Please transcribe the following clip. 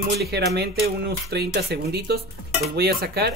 Muy ligeramente, unos 30 segunditos, los voy a sacar.